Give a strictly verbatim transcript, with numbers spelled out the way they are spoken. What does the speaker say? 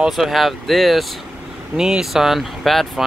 Also have this Nissan Pathfinder.